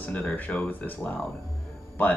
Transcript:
Listen to their shows this loud. But